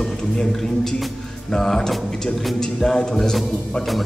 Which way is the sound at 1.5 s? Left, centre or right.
Centre.